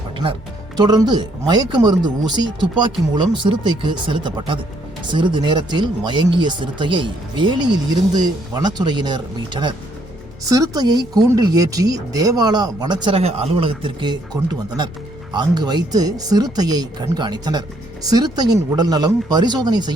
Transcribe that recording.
பட்டனர். தொடர்ந்து மயக்க மருந்து ஊசி துப்பாக்கி மூலம் சிறுத்தைக்கு செலுத்தப்பட்டது. சிறிது நேரத்தில் மயங்கிய சிறுத்தையை வேலியில் இருந்து வனத்துறையினர் மீட்டனர். சிறுத்தையை கூண்டில் ஏற்றி தேவாலா வனச்சரக அலுவலகத்திற்கு கொண்டு வந்தனர். அங்கு வைத்து சிறுத்தையை கண்காணித்தனர். சிறுத்தையின் உடல்நலம் பரிசோதனை.